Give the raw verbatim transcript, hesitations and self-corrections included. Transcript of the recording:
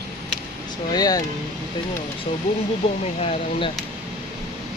So ayan, kita nyo. So buong bubong may harang na.